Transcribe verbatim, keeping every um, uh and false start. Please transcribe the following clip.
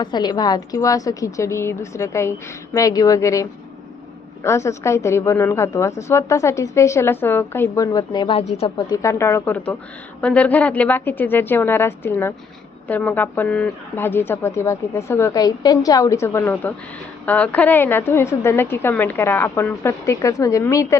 मसाले भात किंवा असं खिचडी, दुसरं काही मॅगी वगैरे असंच काहीतरी बनवून खातो. असं स्वतःसाठी स्पेशल असं काही बनवत नाही. भाजी चपाती कंटाळा करतो. पण जर घरातले बाकीचे जर जेवणार असतील ना, तर मग आपण भाजी चपाती बाकीचं सगळं काही त्यांच्या आवडीचं बनवतो. खरं आहे ना? तुम्ही सुद्धा नक्की कमेंट करा. आपण प्रत्येकच म्हणजे मी तर.